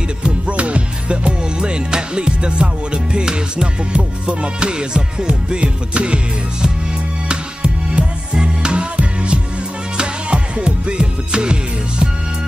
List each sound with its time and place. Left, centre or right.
0.5 s music: right
7.2 s music: right